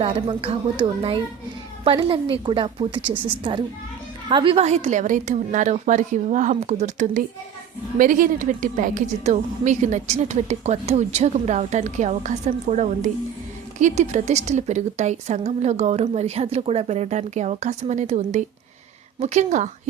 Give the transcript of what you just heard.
ప్రారంభం కాబోతూ ఉన్నాయి. పనులన్నీ కూడా పూర్తి చేసిస్తారు. అవివాహితులు ఎవరైతే ఉన్నారో వారికి వివాహం కుదురుతుంది. మెరుగైనటువంటి ప్యాకేజీతో మీకు నచ్చినటువంటి కొత్త ఉద్యోగం రావడానికి అవకాశం కూడా ఉంది. కీర్తి ప్రతిష్టలు పెరుగుతాయి. సంఘంలో గౌరవ మర్యాదలు కూడా పెరగడానికి అవకాశం అనేది ఉంది. ముఖ్యంగా.